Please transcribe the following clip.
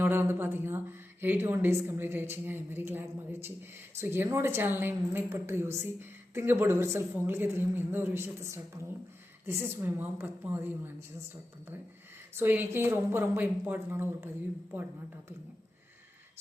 என்னோட வந்து பார்த்தீங்கன்னா 81 டேஸ் கம்ப்ளீட் ஆயிடுச்சுங்க. I very glad, மகிழ்ச்சி. ஸோ என்னோட சேனல் நேம் உன்னை பற்றி யோசி, think about your self. உங்களுக்கே தெரியும், எந்த ஒரு விஷயத்தை ஸ்டார்ட் பண்ணாலும் this is my mom Padmavathi, இவங்களை நினச்சி தான் ஸ்டார்ட் பண்ணுறேன். ஸோ இன்றைக்கி ரொம்ப ரொம்ப இம்பார்ட்டண்டான ஒரு பதிவு, இம்பார்ட்டண்டான டாபிக்ங்க.